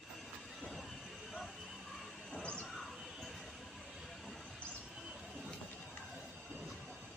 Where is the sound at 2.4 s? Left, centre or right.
Left.